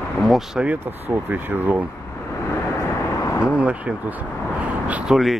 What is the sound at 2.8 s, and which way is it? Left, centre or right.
Vehicle, left.